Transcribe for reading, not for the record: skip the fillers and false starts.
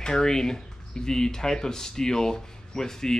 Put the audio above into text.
Pairing the type of steel with the